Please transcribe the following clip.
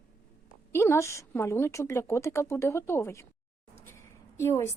І наш малюночок для котика буде готовий. І ось.